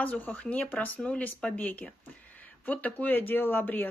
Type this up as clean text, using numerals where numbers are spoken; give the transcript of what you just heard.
Пазухах не проснулись побеги. Вот такую я делала обрез.